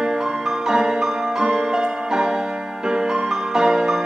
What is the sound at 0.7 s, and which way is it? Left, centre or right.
Music, centre.